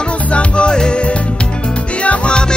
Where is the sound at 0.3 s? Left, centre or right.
Left.